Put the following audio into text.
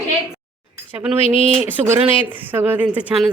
अशा पण वहिनी सुगरण आहेत, सगळं त्यांचं छान.